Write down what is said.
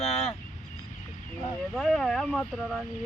ஏதோ ஏமாத்துறடா நீ.